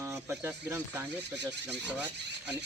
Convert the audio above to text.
50 ગ્રામ સાંજે, 50 ગ્રામ સવાર અને.